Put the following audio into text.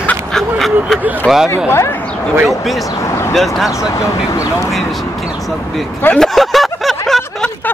What happened? What? If your bitch does not suck your dick with no hands, she can't suck dick.